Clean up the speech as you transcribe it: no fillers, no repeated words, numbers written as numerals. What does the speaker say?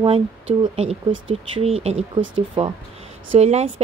1, 2, n equals to 3, n equals to 4. So line.